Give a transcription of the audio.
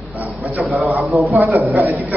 Ha, macam dalam UMNO pun ada juga etika.